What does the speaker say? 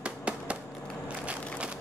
(no speech)